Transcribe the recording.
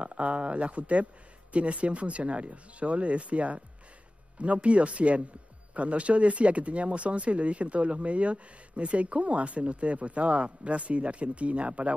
A la JUTEP tiene 100 funcionarios. Yo le decía, no pido 100. Cuando yo decía que teníamos 11, y lo dije en todos los medios, me decía, ¿y cómo hacen ustedes? Pues estaba Brasil, Argentina, Paraguay.